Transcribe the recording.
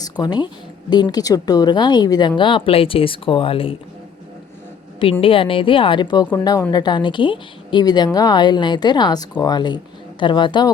తీసుకొని దీనికి చుట్టూరుగా ఈ విధంగా అప్లై చేసుకోవాలి. పిండి అనేది ఆరిపోకుండా ఉండటానికి ఈ విధంగా ఆయిల్ని అయితే రాసుకోవాలి. తర్వాత.